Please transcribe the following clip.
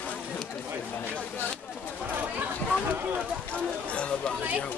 Yàlla baax na, jeexagul.